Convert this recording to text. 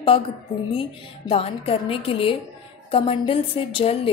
पग भूमि दान करने के लिए कमंडल से जल।